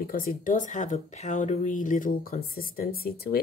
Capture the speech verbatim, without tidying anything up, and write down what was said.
Because it does have a powdery little consistency to it.